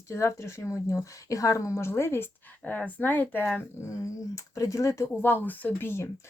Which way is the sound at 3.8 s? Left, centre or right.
Left.